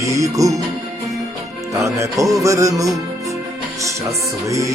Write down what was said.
Віку, та не повернуть щасливі.